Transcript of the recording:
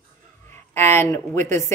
And with the